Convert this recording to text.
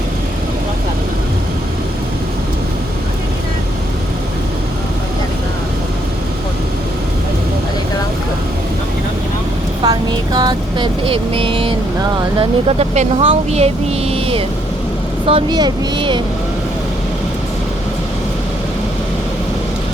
อันนี้กำลังขึ้น ฝั่งนี้ก็เป็นพี่เอกเมนแล้วนี่ก็จะเป็นห้อง VIP โซน VIP.